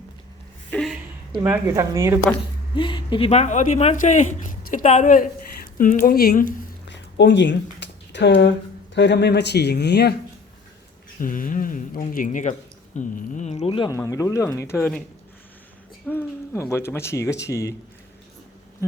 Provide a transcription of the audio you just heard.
พี่มาร์คอยู่ทางนี้ทุกคน นี่พี่มาร์คโอ้ยพี่มาร์คช่วยตาด้วย องค์หญิง องค์หญิง เธอทำไมมาฉี่อย่างนี้อะ องค์หญิงนี่กับ รู้เรื่องมั้งไม่รู้เรื่องนี่เธอนี่ บอกจะมาฉี่ก็ฉี่